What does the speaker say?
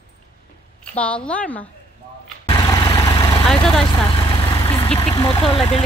Bağlılar mı? Arkadaşlar biz gittik motorla birlikte.